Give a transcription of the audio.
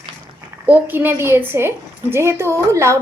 ও কিনে দিয়েছে। যেহেতু লাউ।